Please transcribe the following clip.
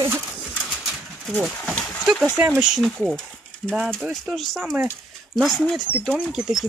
Вот. Что касаемо щенков, да, то есть то же самое. У нас нет в питомнике таких.